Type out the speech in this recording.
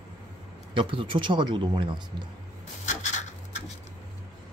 옆에서 초쳐가지고 normal이 나왔습니다.